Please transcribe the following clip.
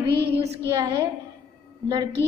We use किया है लड़की।